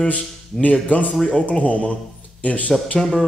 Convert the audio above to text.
Near Guthrie, Oklahoma, in September